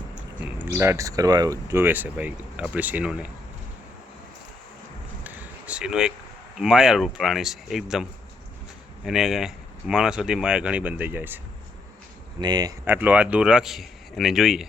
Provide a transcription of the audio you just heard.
લાડ કરવા જોવે છે ભાઈ આપણી સીનુને. સીનુ એક માયારૂપ પ્રાણી છે એકદમ. એને માણસોથી માયા ઘણી બંધાઈ જાય છે. ને આટલો હાથ દૂર રાખીએ અને જોઈએ.